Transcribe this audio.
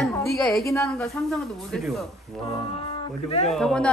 네가 애기 나는 거 상상도 못했어. 와, 어디 보자. 더구나.